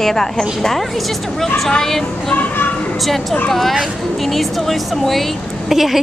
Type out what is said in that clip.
About him, Jeanette? He's just a real giant, little gentle guy. He needs to lose some weight. Yeah.